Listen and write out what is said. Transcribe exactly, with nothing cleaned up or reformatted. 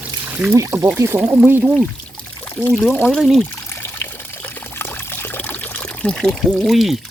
อุ้ยกระบอกที่สองก็มีดู อุ้ยเหลืองอ้อยเลยนี่ โอ้โหย